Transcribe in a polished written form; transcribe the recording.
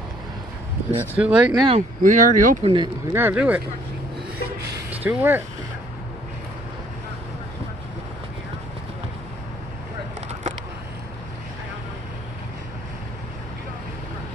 It's too late now. We already opened it. We gotta do it. It's too wet.